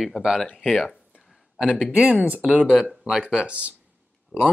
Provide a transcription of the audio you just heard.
About it here. And it begins a little bit like this. Long